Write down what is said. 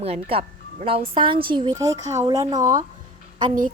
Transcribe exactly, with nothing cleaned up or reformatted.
มือนกับเราสร้างชีวิตให้เขาแล้วเนาะ อันนี้